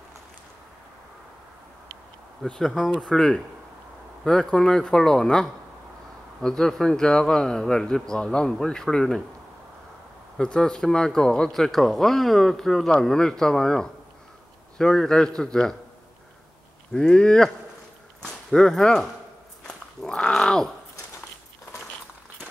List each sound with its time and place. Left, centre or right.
2.4 s speech: centre
10.3 s speech: centre
16.9 s speech: centre
19.7 s dog: centre